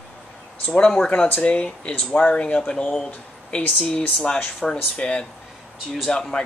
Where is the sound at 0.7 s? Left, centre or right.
Centre.